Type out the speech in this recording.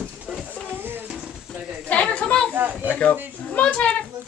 Tanner, come on. Back up. Come on, Tanner.